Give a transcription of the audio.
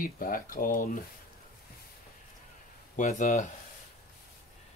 Feedback on whether.